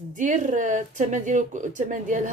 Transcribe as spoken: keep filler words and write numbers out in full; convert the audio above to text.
دير الثمن ديالو الثمن ديالها.